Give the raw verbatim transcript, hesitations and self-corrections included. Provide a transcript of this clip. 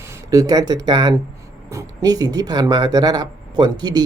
หรือการจัดการ หนี้สินที่ผ่านมาจะได้รับผลที่ดี